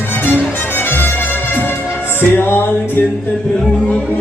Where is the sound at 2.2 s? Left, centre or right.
Left.